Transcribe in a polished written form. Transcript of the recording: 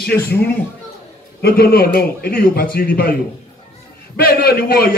Ṣe sùúrù lọ́jọ́ náà lọ́hùn, eléyìí ò bá ti rí báyìí o. Bẹ́ẹ̀ náà ni wọ́n.